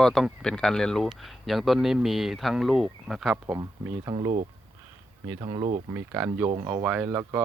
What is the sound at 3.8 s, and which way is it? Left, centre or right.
Speech, right.